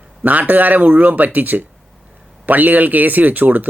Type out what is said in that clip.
നാട്ടുകാരെ മുഴുവൻ പറ്റിച്ച് പള്ളികൾക്ക് AC വെച്ചു കൊടുത്ത്.